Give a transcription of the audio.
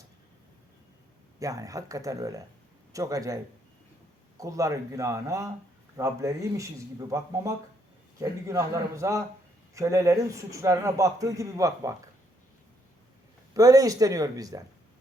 Yani hakikaten öyle. Çok acayip. Kulların günahına Rableriymişiz gibi bakmamak, kendi günahlarımıza kölelerin suçlarına baktığı gibi bakmak. Böyle isteniyor bizden.